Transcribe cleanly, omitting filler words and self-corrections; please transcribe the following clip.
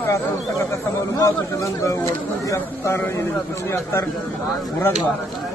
تاسو څنګه تاسو معلومات چې نن د وړوکي اختر، یعنې د کوچني اختر ورځ وه.